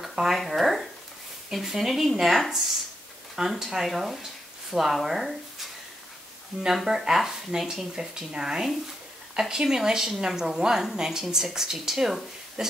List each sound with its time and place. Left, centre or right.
0.1 s a sound: centre
1.5 s a woman's voice: centre
6.7 s a woman's voice: centre